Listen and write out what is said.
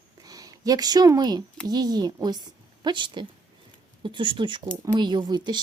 Якщо ми її, ось, бачите, оцю штучку ми її витащимо.